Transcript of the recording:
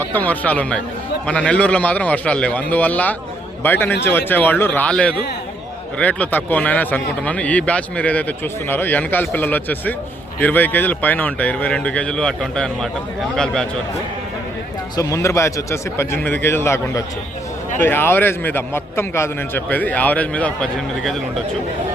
మొత్తం వర్షాలు ఉన్నాయి. మన నెల్లూరులో మాత్రం వర్షాలు లేవు. అందువల్ల బయట నుంచి వచ్చేవాళ్ళు రాలేదు, రేట్లు తక్కువ ఉన్నాయని అనుకుంటున్నాను. ఈ బ్యాచ్ మీరు ఏదైతే చూస్తున్నారో వెనకాల పిల్లలు వచ్చేసి 20 కేజీలు పైన ఉంటాయి, 22 కేజీలు అటు ఉంటాయి అన్నమాట వెనకాల బ్యాచ్ వరకు. సో ముందర బ్యాచ్ వచ్చేసి 18 కేజీలు దాకా ఉండొచ్చు. సో యావరేజ్ మీద, మొత్తం కాదు నేను చెప్పేది, యావరేజ్ మీద ఒక 18 కేజీలు ఉండొచ్చు.